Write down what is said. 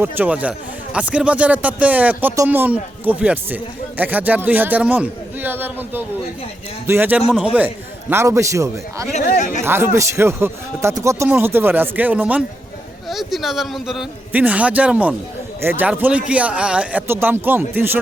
সর্বোচ্চ বাজার। আজকের বাজারে তাতে কত মন কপি আসছে? 1000 2000 মন? 2000 মন তো বই। 2000 মন হবে না আরো বেশি হবে? আরো বেশি হবে। তাতে কত মন হতে পারে আজকে অনুমান? এই 3000 মন ধরুন। 3000 মন। যার ফলে কি এত দাম কম? 300।